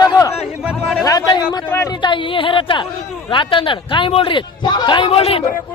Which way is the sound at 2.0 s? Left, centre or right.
Left.